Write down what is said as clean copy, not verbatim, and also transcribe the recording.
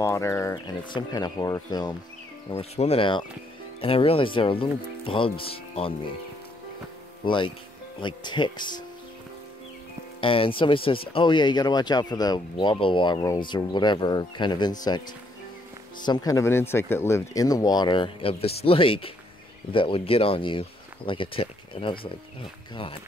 Water, and it's some kind of horror film, and we're swimming out, and I realized there are little bugs on me, like ticks. And somebody says, oh yeah, you gotta watch out for the wobble warbles or whatever kind of insect. Some kind of an insect that lived in the water of this lake that would get on you like a tick. And I was like, oh God.